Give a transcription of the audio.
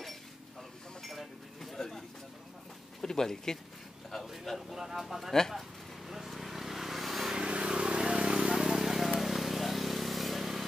Kok dibalikin? Hah?